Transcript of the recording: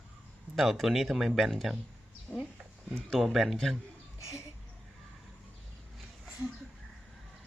เต่าตัวนี้ทำไมแบนจัง ตัวแบนจัง